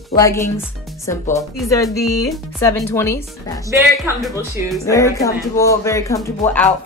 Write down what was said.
Leggings, simple. These are the 720s. Very comfortable shoes. Very comfortable, very comfortable outfit.